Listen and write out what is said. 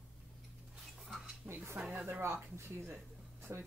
We need to find another rock and fuse it so we